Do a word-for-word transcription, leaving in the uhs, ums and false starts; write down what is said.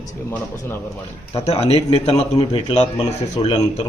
मनापासून आभार मानेन. तात्या, अनेक नेत्यांना तुम्ही भेटलात मनसे सोडल्यानंतर.